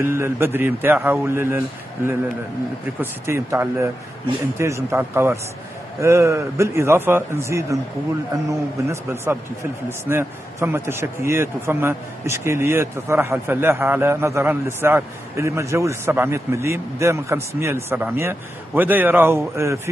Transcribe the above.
البدري نتاعها وال précocité نتاع الإنتاج نتاع القوارص. بالإضافة نزيد نقول انه بالنسبة لصابه الفلفل السنة فما تشكيات وفما إشكاليات تطرحها الفلاحة على نظرا للسعر اللي ما تجاوزش 700 مليم، بدا من 500 ل 700، وهذا راهو في.